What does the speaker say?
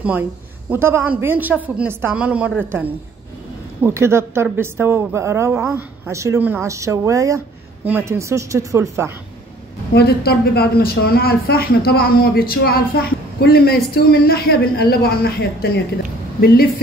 مية، وطبعا بينشف وبنستعمله مرة تانية. وكده الطرب استوى وبقى روعه. هشيله من على الشوايه، وما تنسوش تطفوا الفحم. وادي الطرب بعد ما شويناه على الفحم، طبعا هو بيتشوي على الفحم، كل ما يستوي من ناحية بنقلبه على الناحية التانية كده، بنلف.